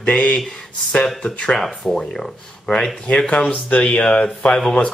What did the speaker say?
They set the trap for you, right? Here comes the 501.